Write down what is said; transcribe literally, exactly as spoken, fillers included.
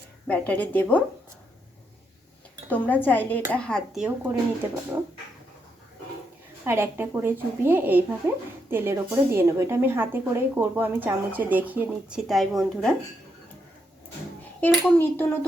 ব্যাটারে দেব। তোমরা চাইলে এটা হাত দিয়েও করে নিতে পারো। আর একটা করে চুবিয়ে এইভাবে তেলের ওপরে দিয়ে নেবো। এটা আমি হাতে করেই করব, আমি চামচে দেখিয়ে নিচ্ছি তাই বন্ধুরা। এরকম নিত্য নতুন।